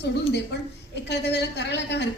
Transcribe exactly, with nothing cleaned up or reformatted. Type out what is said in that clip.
सोडून दे, पण एखाद्या वेळेला करायला काय हरकत.